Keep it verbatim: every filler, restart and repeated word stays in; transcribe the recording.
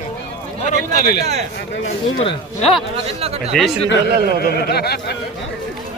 જયશ્રી દલાલનો હતો મિત્રો.